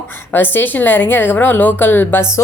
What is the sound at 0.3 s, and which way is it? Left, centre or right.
A woman's voice, left.